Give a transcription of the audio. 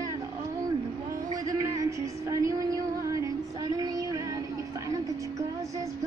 Have a hole in the wall with a mattress. Funny when you want it, suddenly you have it. You find out that your girl's just.